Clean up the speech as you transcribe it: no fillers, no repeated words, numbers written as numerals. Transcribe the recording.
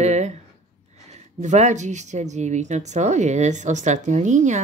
29. No co jest? Ostatnia linia.